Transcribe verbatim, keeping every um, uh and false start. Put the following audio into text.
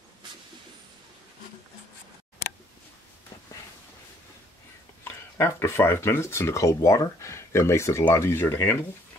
After five minutes in the cold water, it makes it a lot easier to handle.